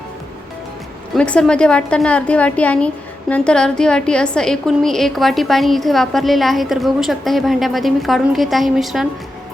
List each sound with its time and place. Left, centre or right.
1.1 s a woman's voice: centre